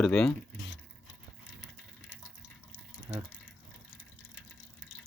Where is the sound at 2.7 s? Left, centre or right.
Right.